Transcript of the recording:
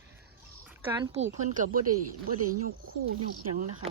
การปลูกเพิ่นก็บ่ได้ยกคูยกหยังนะคะ